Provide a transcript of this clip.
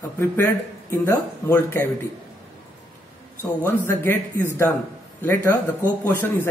prepared in the mold cavity. So once the gate is done, later the core portion is